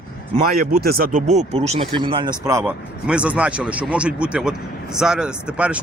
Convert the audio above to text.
Має бути за добу порушена кримінальна справа. Ми зазначили, що можуть бути от зараз теперішній.